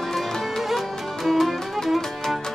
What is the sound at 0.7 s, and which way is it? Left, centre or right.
Music, centre.